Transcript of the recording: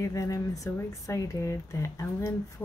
That I'm so excited that Ellen.